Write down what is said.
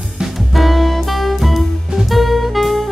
(no speech)